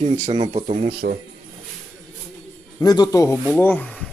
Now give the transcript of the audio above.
Кінчено, тому що не до того було.